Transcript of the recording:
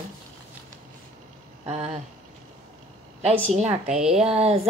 Đây chính là cái.